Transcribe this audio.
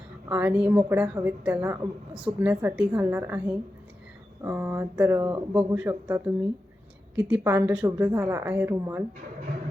आणि मोकळ्या हवेत त्याला सुकण्यासाठी घालणार आहे. तर बघू शकता तुम्ही किती पांढरं शुभ्र झाला आहे रुमाल.